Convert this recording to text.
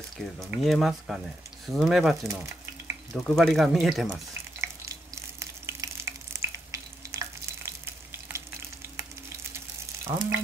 すけれど、見えますかね。スズメバチの毒針が見えてます。あんま